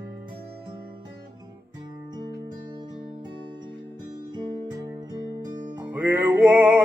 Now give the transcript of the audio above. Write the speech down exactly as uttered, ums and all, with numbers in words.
그와.